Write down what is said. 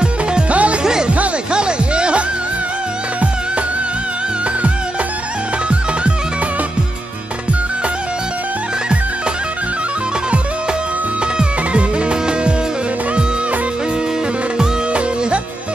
Kale, kale, kale, kale, eha.